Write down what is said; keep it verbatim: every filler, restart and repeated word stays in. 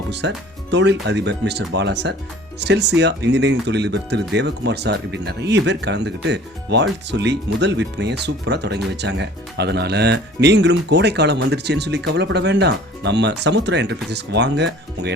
Sir, தொழில் அதிபர் mister Bala sir, ஸ்டெல்சியா engineering தொழிலதிபர் திரு தேவகுமார் சார், இப்படி நிறைய பேர் கலந்துக்கிட்டு வாழ்த்து சொல்லி முதல் விற்பனையை சூப்பராக தொடங்கி வச்சாங்க. அதனால நீங்களும் கோடைக்காலம் வந்துருச்சேன்னு சொல்லி கவலைப்பட வேண்டாம். நம்ம சமுத்ரா என்டர்பிரைசஸ்க்கு வாங்க. உங்க.